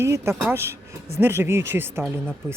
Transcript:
І така ж з нержавіючої сталі написано.